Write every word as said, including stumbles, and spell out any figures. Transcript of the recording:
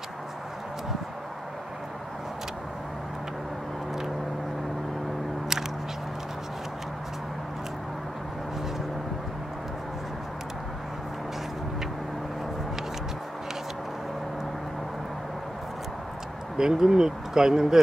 맹금류가 있는데.